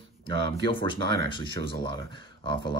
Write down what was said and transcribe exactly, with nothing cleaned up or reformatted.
Um, Gale Force nine actually shows a lot of off a lot.